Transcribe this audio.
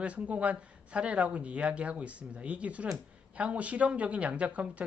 성공한 사례라고 이제 이야기하고 있습니다. 이 기술은 향후 실용적인 양자 컴퓨터